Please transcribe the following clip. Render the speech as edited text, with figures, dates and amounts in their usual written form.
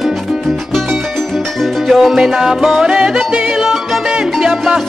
Yo me enamoré de ti locamente apasionadamente.